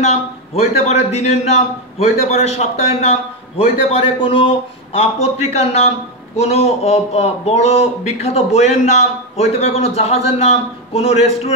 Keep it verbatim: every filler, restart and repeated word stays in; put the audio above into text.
নাম, হইতে পারে দিনের নাম, হইতে পারে সপ্তাহের নাম, হইতে পারে কোনো পত্রিকার নাম, কোনো বড় বিখ্যাত বইয়ের নাম, হইতে পারে কোনো জাহাজের নাম, কোনো রেস্টুরেন্ট।